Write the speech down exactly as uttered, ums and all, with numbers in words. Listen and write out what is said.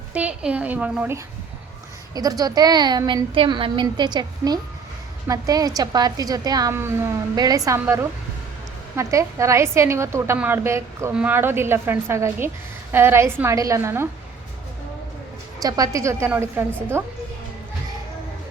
ಇವಾಗ ನೋಡಿ, ಇದ್ರ ಜೊತೆ ಮೆಂತ್ಯ ಮೆಂತ್ಯ ಚಟ್ನಿ ಮತ್ತು ಚಪಾತಿ ಜೊತೆ ಆಮ್ ಬೇಳೆ ಸಾಂಬಾರು ಮತ್ತು ರೈಸ್ ಏನು ಇವತ್ತು ಊಟ ಮಾಡಬೇಕು ಮಾಡೋದಿಲ್ಲ ಫ್ರೆಂಡ್ಸ್, ಹಾಗಾಗಿ ರೈಸ್ ಮಾಡಿಲ್ಲ ನಾನು. ಚಪಾತಿ ಜೊತೆ ನೋಡಿ ಫ್ರೆಂಡ್ಸ್ ಇದು.